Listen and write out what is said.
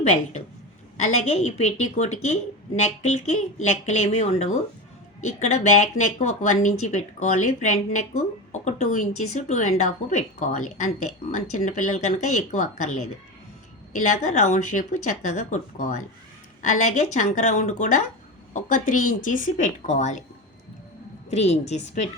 Belt. అలాగే ఈ పెట్టికోటికి నెక్కలకి లెక్కలేమీ ఉండవు. ఇక్కడ బ్యాక్ నెక్ ఒక 1 ఇంచి పెట్టుకోవాలి, ఫ్రంట్ నెక్ ఒక 2 ఇంచెస్ 2.5 పెట్టుకోవాలి, అంతే. మన చిన్నపిల్లలు కనుక ఎక్కువ అక్కర్లేదు. ఇలాగ రౌండ్ షేపు చక్కగా కుట్టుకోవాలి. అలాగే చంక రౌండ్ కూడా ఒక 3 ఇంచెస్ పెట్టుకోవాలి. 3 ఇంచెస్.